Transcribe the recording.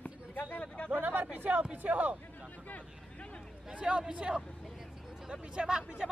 9 number पीछे हो, पीछे हो, पीछे हो, पीछे हो, तो पीछे भाग, पीछे।